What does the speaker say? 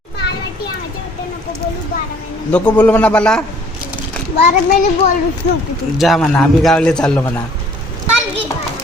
बालवाटी आमच्या होते, नको बोलू 12 महिने. नको बोलू म्हणा बाला. 12 महिने बोलूच नको. जा म्हणा, आम्ही गावले चाललो म्हणा.